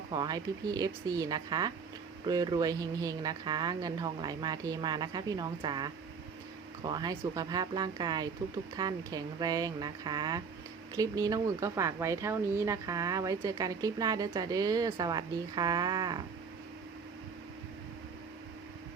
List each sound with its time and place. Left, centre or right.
0.1 s speech: centre